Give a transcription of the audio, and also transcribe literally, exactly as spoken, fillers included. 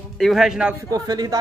E o Reginaldo ficou feliz da